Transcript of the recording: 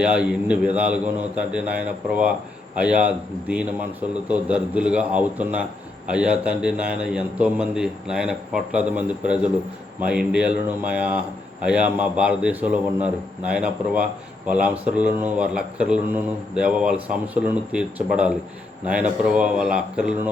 అయ్యా ఎన్ని విధాలుగానో తండ్రి నాయన ప్రభా, అయ్యా దీన మనసులతో దరిద్రులుగా అవుతున్న అయ్యా తండ్రి నాయన ఎంతోమంది నాయన కోట్లాది మంది ప్రజలు మా ఇండియాలోను అయ్యా మా భారతదేశంలో ఉన్నారు నాయన ప్రభా. వాళ్ళ అవసరాలను, వాళ్ళ అక్కర్లను దేవ, వాళ్ళ సమస్యలను తీర్చబడాలి నాయన ప్రభా. వాళ్ళ అక్కర్లను.